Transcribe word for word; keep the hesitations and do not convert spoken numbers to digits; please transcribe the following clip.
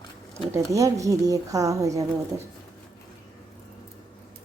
এটা দিয়ে আর ঘি দিয়ে খাওয়া হয়ে যাবে ওদের।